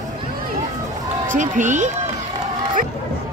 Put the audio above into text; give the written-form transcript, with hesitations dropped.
JP?